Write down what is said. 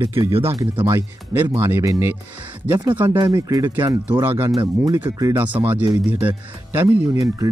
ක්‍රීඩකයෝ යොදාගෙන තමයි නිර්මාණය වෙන්නේ. ජැෆ්නා කණ්ඩායමේ ක්‍රීඩකයන් තෝරාගන්න මූලික ක්‍රීඩා සමාජය විදිහට ටැමිල් යුනියන්.